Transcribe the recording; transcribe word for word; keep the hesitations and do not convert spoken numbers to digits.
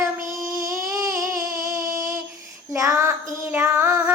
ലാ ഇലാഹ.